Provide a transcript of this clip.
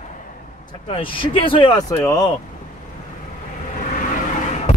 잠깐 휴게소에 왔어요.